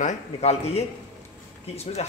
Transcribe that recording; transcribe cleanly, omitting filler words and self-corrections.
है निकाल के ये कि इसमें से।